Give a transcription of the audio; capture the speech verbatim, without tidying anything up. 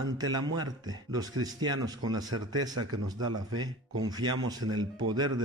Ante la muerte, los cristianos, con la certeza que nos da la fe, confiamos en el poder de